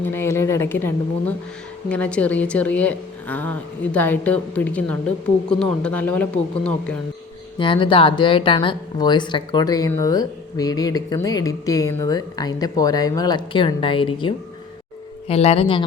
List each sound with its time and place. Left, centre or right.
0.0 s a woman's voice: centre
7.6 s a woman's voice: centre